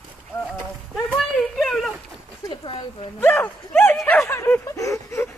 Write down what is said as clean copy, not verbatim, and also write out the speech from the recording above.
Uh-oh. No, where you go? Look. Tip her over and then. No, no, you go.